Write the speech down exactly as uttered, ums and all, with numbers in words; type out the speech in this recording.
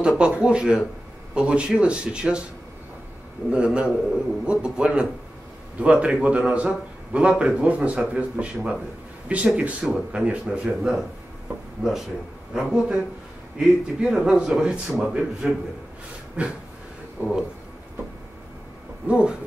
Что-то похожее получилось сейчас, на, на, вот буквально два-три года назад была предложена соответствующая модель. Без всяких ссылок, конечно же, на наши работы. И теперь она называется модель Жибера. Вот. Ну,